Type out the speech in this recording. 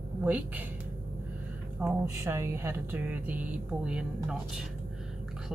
Week, I'll show you how to do the bullion knot.